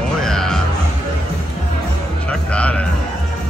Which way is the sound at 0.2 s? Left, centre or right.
Centre.